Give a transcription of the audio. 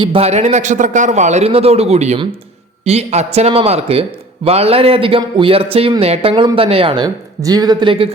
ഈ ഭരണി നക്ഷത്രക്കാർ വളരുന്നതോടുകൂടിയും ഈ അച്ഛനമ്മമാർക്ക് വളരെയധികം ഉയർച്ചയും നേട്ടങ്ങളും തന്നെയാണ് ജീവിതത്തിലേക്ക്.